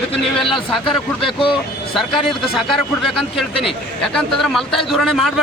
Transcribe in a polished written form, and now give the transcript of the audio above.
ಇದಕ್ಕೆ ನೀವೆಲ್ಲ ಸಹಕಾರ ಕೊಡಬೇಕು, ಸರ್ಕಾರ ಇದಕ್ಕೆ ಸಹಕಾರ ಕೊಡ್ಬೇಕಂತ ಕೇಳ್ತೀನಿ. ಯಾಕಂತಂದ್ರೆ ಮಲ್ತಾಯಿ ಧೋರಣೆ ಮಾಡಬಾರ್ದು.